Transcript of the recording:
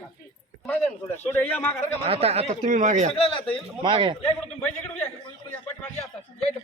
मागे ना थोडं. थोडे या मागा. आता आता तुम्ही मागे या. सगळ्याला आता येईल. मागे या. या इकडून तुम्ही बहीण इकडून या, इकडून या, पाठीमागे या आता. या इथं.